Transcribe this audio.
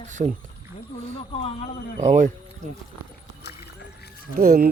ആ ഇത്.